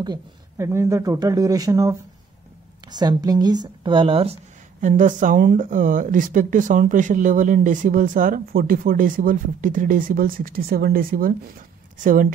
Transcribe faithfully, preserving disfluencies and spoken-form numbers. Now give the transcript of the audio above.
Okay, that means the total duration of sampling is twelve hours, and the sound uh, respective sound pressure level in decibels are forty-four decibel, fifty-three decibel, sixty-seven decibel, seventy.